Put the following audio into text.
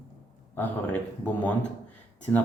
Агроритм, Бомонд. Ціна.